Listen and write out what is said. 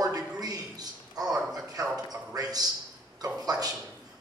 Degrees on account of race, complexion,